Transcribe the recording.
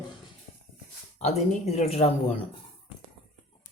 അതിനി ഇതിലോട്ടിടാൻ പോവാണ്.